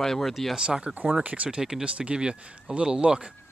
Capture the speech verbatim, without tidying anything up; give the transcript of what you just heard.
By where the uh, soccer corner kicks are taken, just to give you a little look.